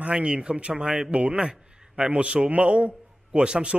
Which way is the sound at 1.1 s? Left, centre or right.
Right.